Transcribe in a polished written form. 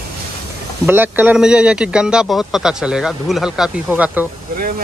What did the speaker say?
Black colour में यही है कि गंदा बहुत पता चलेगा, धूल हल्का भी होगा तो।